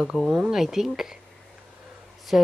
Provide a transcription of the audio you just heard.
Gong, I think. So.